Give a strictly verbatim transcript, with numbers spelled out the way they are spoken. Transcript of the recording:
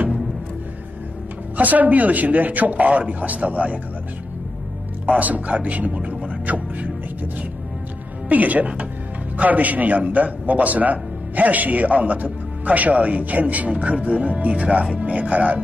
Hasan bir yıl içinde çok ağır bir hastalığa yakalanır. Asım kardeşinin bu durumuna çok üzülmektedir. Bir gece kardeşinin yanında babasına her şeyi anlatıp Kaşağı'yı kendisinin kırdığını itiraf etmeye karar verir.